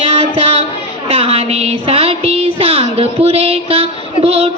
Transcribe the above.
तहानेसाठी सांग पुरे का घोट.